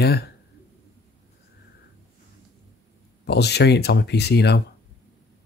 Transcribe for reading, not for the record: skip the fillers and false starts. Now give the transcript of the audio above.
Yeah. But I'll show you it on my PC now.